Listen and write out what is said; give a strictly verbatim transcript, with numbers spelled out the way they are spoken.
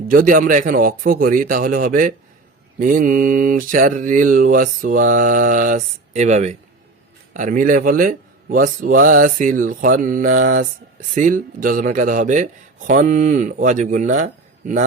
যদি আমরা এখানে অক্ফ করি তাহলে হবে মিন শাররিল ওয়াসওয়াস এভাবে, আর মিলে ফলে ওয়াসওয়াসিল খন্নাস, সিল জজমের কায়দা হবে খন ওয়াজিব গুন্না না।